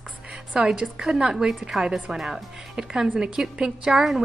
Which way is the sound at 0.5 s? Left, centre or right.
Centre.